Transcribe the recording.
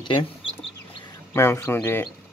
Uite. Mai am și unul de.